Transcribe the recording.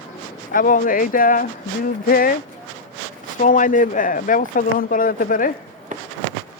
এবং এইটা বিরুদ্ধে শ্রম আইনে ব্যবস্থা গ্রহণ করা যেতে পারে।